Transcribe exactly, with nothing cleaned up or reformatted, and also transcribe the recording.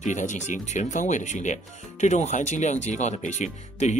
对他进行全方位的训练。这种含金量极高的培训，对于。